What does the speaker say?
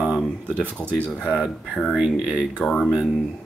The difficulties I've had pairing a Garmin